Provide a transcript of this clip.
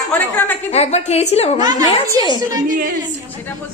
অনেক রান্না কিন্তু একবার খেয়েছিলাম, আমার মনে আছে।